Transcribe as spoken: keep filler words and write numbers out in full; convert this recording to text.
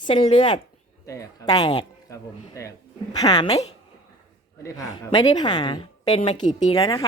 เส้นเลือด แตกครับ แตก ครับผมแตก ผ่าไหม ไม่ได้ผ่าครับ ไม่ได้ผ่าเป็นมากี่ปีแล้วนะคะ